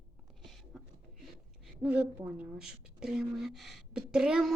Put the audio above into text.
Ну, ви поняли, що підтримує. Підтримує.